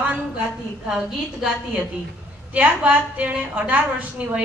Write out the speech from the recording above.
ગીત ગાતી હતી. ત્યારબાદ તેણે 18 વર્ષની વયે.